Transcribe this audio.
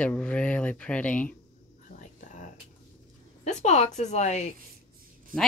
They're really pretty. I like that. This box is like...